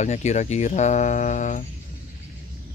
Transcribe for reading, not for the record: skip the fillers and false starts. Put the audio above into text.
Kira-kira.